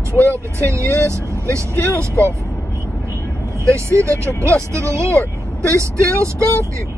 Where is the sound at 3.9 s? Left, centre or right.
Right.